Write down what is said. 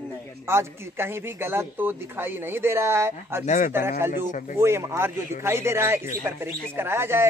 आज कहीं भी गलत तो दिखाई नहीं दे रहा है। और इसी तरह कल जो OMR जो दिखाई दे रहा है इसी पर प्रैक्टिस कराया जाए।